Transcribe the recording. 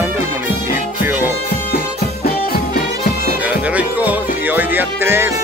Del municipio de Landero y Coss, y hoy día 3